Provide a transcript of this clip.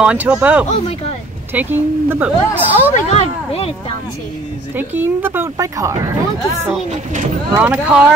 Onto a boat. Oh my god. Taking the boat. Oh my god, man, it's bouncy. Taking the boat by car. No one can see anything. We're on a car.